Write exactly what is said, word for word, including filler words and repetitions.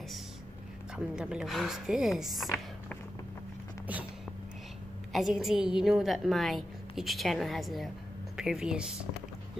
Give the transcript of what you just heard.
Comment down below, who's this? As you can see, you know that my YouTube channel has a previous.